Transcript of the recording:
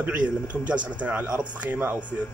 طبيعية لما تكون جالس مثلا على الأرض في خيمة أو في.